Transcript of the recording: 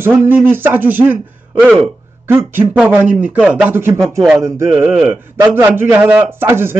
손님이 싸주신 그 김밥 아닙니까? 나도 김밥 좋아하는데 나도 나중에 하나 싸주세요.